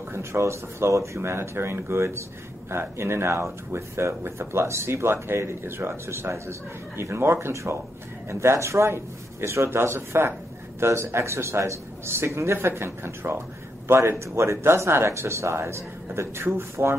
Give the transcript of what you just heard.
Controls the flow of humanitarian goods in and out. With the sea blockade, Israel exercises even more control. And that's right. Israel does exercise significant control. But what it does not exercise are the two forms.